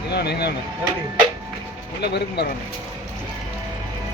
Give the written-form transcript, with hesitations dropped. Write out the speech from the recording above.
இன்னொன்று இன்னொன்று உள்ள இருக்கும் பாருங்க.